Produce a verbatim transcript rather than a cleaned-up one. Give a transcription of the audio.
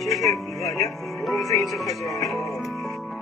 심심해 공부하냐? 모범생인 척하지 마.